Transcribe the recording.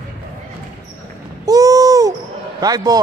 Woo! Backboard.